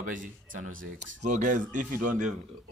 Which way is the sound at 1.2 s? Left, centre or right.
Right.